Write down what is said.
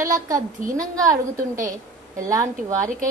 దీనంగా అడుగుతుంటే ఎలాంటి వారికైనా.